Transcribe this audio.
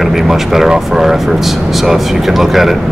Going to be much better off for our efforts. So if you can look at it.